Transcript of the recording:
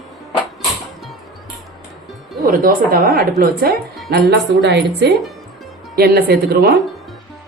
ஒரு தோசை தவா அடுப்பில் வச்சு நல்லா சூடாயிடுச்சு. எண்ணெய் சேர்த்துக்கிருவோம்.